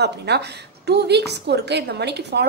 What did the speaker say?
அப்படின்னா 2 வீக்ஸ்க்கு ஒருக்க இந்த மணிக்கு ஃபாலோ.